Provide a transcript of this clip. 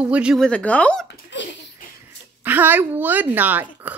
Would you with a goat? I would not.